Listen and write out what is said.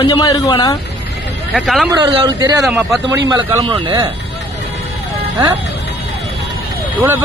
கொஞ்சமா இருக்கு வேணா. ஏன் கிளம்புறவருக்கு அவருக்கு தெரியாதாம்மா 10 மணிக்கு மேல கிளம்பணும்னு? இவ்வளவு.